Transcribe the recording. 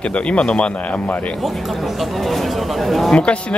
けど、今飲まない、あんまり。昔ね。